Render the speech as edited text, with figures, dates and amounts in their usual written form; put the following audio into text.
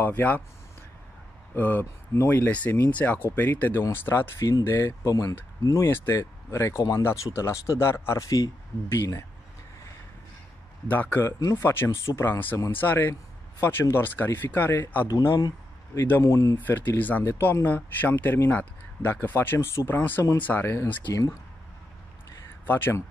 Avea noile semințe acoperite de un strat fin de pământ. Nu este recomandat 100%, dar ar fi bine. Dacă nu facem supraînsămânțare, facem doar scarificare, adunăm, îi dăm un fertilizant de toamnă și am terminat. Dacă facem supraînsămânțare, în schimb, facem